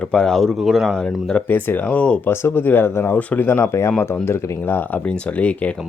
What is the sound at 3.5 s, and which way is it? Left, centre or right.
Speech, left.